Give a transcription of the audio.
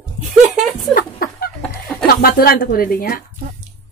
Sok baturan tuh kudu dinya.